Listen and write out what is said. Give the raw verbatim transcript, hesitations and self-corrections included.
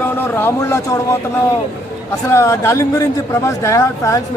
రాముళ్ళ చూడబోతున్నాం. అసలు డార్లింగ్ గురించి ప్రభాస్ డైహార్డ్ ఫ్యాన్స్.